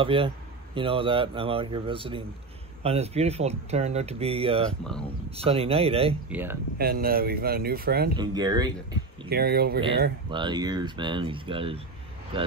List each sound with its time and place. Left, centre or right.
0.0 s speech: centre
6.2 s speech: centre
6.8 s speech: right
8.2 s speech: centre
9.3 s speech: right
10.3 s speech: centre